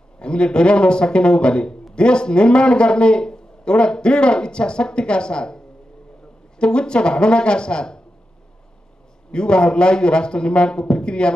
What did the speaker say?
हामीले डोर्याउन सकेनौँ भने देश निर्माण गर्ने एउटा दृढ इच्छा शक्तिका साथ, त्यो उच्च भावनाका साथ युवाहरूलाई यो राष्ट्र निर्माणको प्रक्रिया।